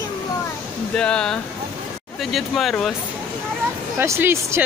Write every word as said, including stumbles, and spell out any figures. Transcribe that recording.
Да, это Дед Мороз. Пошли сейчас.